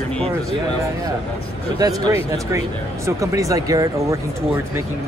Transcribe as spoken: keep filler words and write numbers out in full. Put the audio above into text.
Of course, yeah, yeah, yeah. So that's great, that's great. So companies like Garrett are working towards making